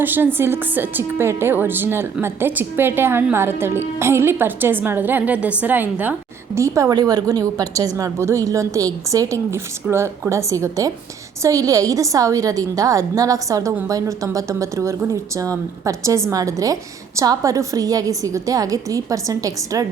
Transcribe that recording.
Sudarshan silks Chickpet original ಮತ್ತು Chickpet and Marathahalli. ಇಲ್ಲಿ purchase ಮಾಡಿದ್ರೆ, ಅಂದರೆ ದಸರಾಯಿಂದ ದೀಪಾವಳಿವರೆಗೂ ನೀವು ಪರ್ಚೇಸ್ ಮಾಡ್ಬೋದು. ಇಲ್ಲಂತೂ ಎಕ್ಸೈಟಿಂಗ್ ಗಿಫ್ಟ್ಸ್ಗಳು ಕೂಡ ಸಿಗುತ್ತೆ. ಸೊ ಇಲ್ಲಿ 5,000ದಿಂದ 14,999ರವರೆಗೂ ನೀವು ಪರ್ಚೇಸ್ ಮಾಡಿದ್ರೆ ಚಾಪರು ಫ್ರೀಯಾಗಿ ಸಿಗುತ್ತೆ. ಹಾಗೆ 3% ಎಕ್ಸ್ಟ್ರಾ.